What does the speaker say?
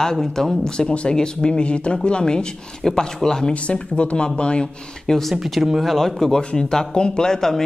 Então você consegue submergir tranquilamente. Eu particularmente, sempre que vou tomar banho, eu sempre tiro meu relógio, porque eu gosto de estar completamente